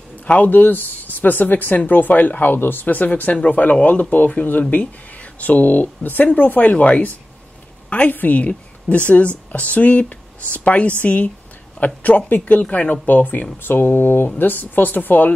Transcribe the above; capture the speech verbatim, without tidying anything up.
How this specific scent profile, how the specific scent profile of all the perfumes will be. So the scent profile wise, I feel this is a sweet, spicy, a tropical kind of perfume. So this, first of all,